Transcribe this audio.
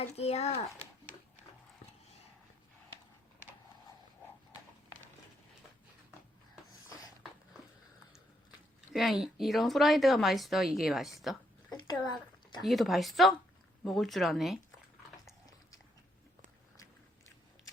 아니야. 그냥 이런 후라이드가 맛있어? 이게 맛있어? 이렇게 맛있다. 이게 더 맛있어? 먹을 줄 아네.